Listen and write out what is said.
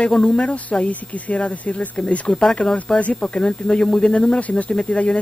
Traigo números, ahí sí quisiera decirles que me disculpara que no les pueda decir porque no entiendo yo muy bien de números y no estoy metida yo en